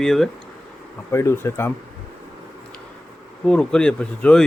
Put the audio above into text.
હવે આ પડ્યું છે કામ, પૂરું કરીએ પછી જોઈ.